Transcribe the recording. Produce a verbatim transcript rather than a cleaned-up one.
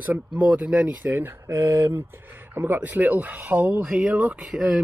more than anything. Um, and we've got this little hole here, look. Um,